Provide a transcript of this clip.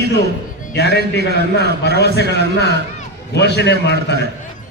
5 ಗ್ಯಾರಂಟಿಗಳನ್ನ, ಭರವಸೆಗಳನ್ನ ಘೋಷಣೆ ಮಾಡ್ತಾರೆ.